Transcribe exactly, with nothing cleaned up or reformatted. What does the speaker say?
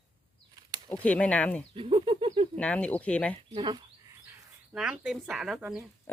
โอเคไหมน้ำนี่ น้ำนี่โอเคไหม น้ำน้ำเต็มสระแล้วตอนนี้